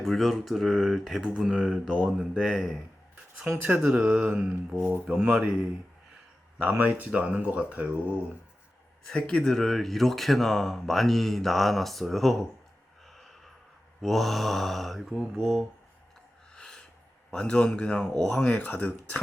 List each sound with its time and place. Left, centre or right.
0.0 s speech: centre
3.6 s speech: right
6.6 s speech: right
9.0 s speech: centre
13.1 s snort: centre
14.0 s speech: centre
16.6 s a sound: centre
17.3 s speech: centre